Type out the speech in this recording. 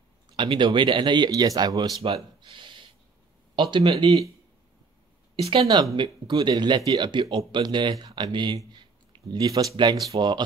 I mean, the way they ended it, yes, I was, but ultimately, it's kind of good they left it a bit open there. I mean, leave us blanks for